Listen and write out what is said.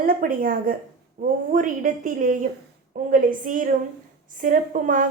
நல்லபடியாக ஒவ்வொரு இடத்திலேயும் உங்களை சீரும் சிறப்புமாக.